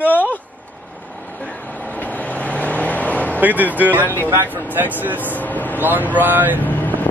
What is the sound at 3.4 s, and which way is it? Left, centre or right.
Speech, right.